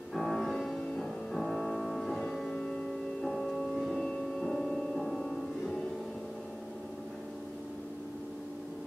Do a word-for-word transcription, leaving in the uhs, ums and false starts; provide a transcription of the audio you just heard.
(no speech)